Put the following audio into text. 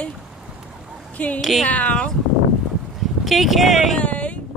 King How. Kiki.